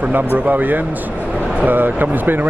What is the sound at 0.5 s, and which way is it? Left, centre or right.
Speech, right.